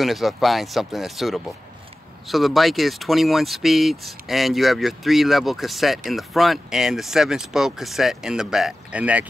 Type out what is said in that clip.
Soon as I find something that's suitable. So the bike is 21 speeds, and you have your 3-level cassette in the front and the 7-spoke cassette in the back. And that